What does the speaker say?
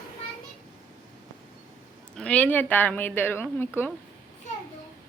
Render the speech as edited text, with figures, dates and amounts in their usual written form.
ఏం చేస్తారు మీ ఇద్దరు మీకు?